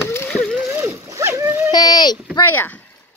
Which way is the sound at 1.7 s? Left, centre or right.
Left.